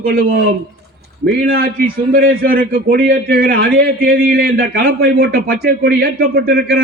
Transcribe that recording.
கொள்ளுவோம். மீனாட்சி சுந்தரேஸ்வரருக்கு கொடியேற்றுகிற அதே தேதியிலே இந்த கலப்பை போட்ட பச்சை கொடி ஏற்றப்பட்டிருக்கிறது.